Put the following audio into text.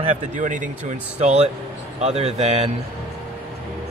Have to do anything to install it other than